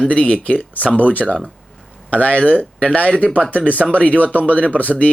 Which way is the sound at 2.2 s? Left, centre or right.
Left.